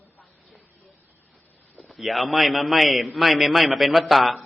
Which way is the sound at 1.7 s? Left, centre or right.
Centre.